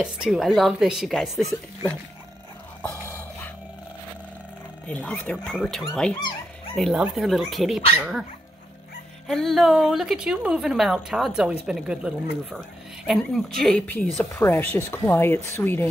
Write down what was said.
This too. I love this, you guys. This is, look. Oh, wow. They love their purr toy. They love their little kitty purr. Hello, look at you moving them out. Todd's always been a good little mover. And JP's a precious, quiet, sweet.